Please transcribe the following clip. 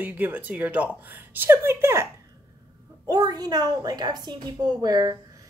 You give it to your doll. Shit like that. Or, you know, like I've seen people where